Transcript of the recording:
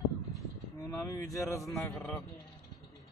म्हणून आम्ही विचारच नाही करत.